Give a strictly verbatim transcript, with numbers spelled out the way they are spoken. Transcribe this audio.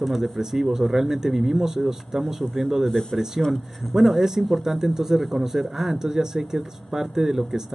Depresivos o realmente vivimos o estamos sufriendo de depresión. Bueno, es importante entonces reconocer, ah, entonces ya sé que es parte de lo que está.